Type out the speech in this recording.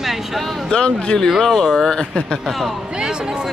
Dank jullie wel hoor. Deze.